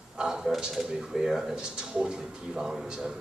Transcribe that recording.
Adverts everywhere, and it just totally devalues